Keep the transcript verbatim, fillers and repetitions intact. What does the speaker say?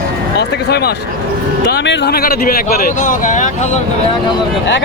পাঁচ থেকে ছয় মাস। দামের ধামাকাটা দিবেন একবারে। এক হাজার করে, এক হাজার করে। এক।